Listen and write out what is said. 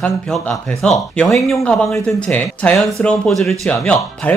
벽 앞에서 여행용 가방을 든 채 자연스러운 포즈를 취하며 발